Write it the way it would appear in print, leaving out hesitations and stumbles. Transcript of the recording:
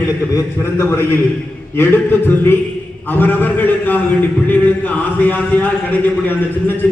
மிகச்சிறந்த முறையில் எடுத்து சொல்லி அவரவர்களுக்காக வேண்டி பிள்ளைகளுக்கு ஆசை ஆசையாக கிடைக்கக்கூடிய அந்த சின்ன சின்ன.